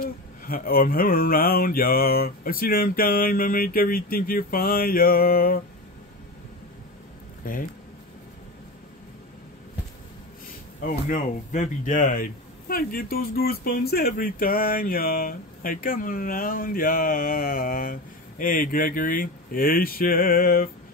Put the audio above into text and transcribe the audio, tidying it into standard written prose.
Oh, I'm around ya. I see them time, I make everything feel fine, ya. Okay. Oh no, Vampy died. I get those goosebumps every time, ya. I come around, ya. Hey, Gregory. Hey, Chef.